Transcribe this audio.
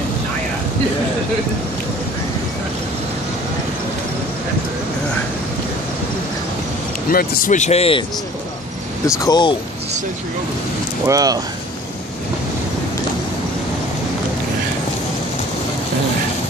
I'm going to have to switch hands. It's cold. Wow.